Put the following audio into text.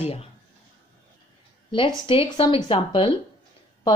Let's take some example.